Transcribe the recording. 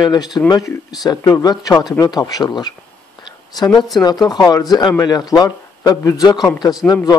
Müəyyənləşdirmək isə dövlət katibinə tapşırılır. Sənəd Senatın Xarici Əməliyyatlar və Büdcə Komitəsində müzakirə.